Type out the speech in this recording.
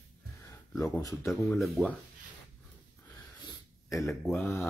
Lo consulté con el Eguá. El Eguá.